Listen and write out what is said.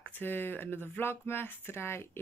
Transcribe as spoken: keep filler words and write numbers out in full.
To another Vlogmas. Today.